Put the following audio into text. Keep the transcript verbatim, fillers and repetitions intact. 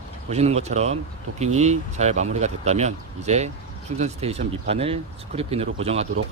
보시는 것처럼 도킹이 잘 마무리가 됐다면 이제 충전 스테이션 밑판을 스크류핀으로 고정하도록.